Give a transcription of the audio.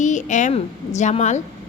M Jamal.